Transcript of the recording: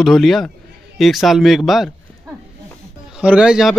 धो लिया एक साल में एक बार। और गाइस यहाँ पे।